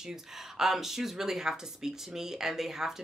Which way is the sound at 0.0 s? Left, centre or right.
Centre.